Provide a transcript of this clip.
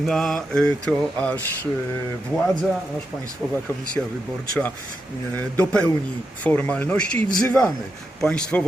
Na to, aż władza, aż Państwowa Komisja Wyborcza dopełni formalności i wzywamy Państwową.